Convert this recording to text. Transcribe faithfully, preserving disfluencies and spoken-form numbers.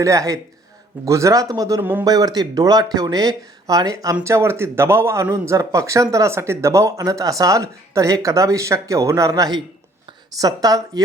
आहेत. गुजरातमधून मुंबईवरती डोळा ठेवणे आणि आमच्यावरती दबाव आणून जर पक्षांतरासाठी दबाव आणत असाल तर हे कदापि शक्य होणार नाही. सत्ता.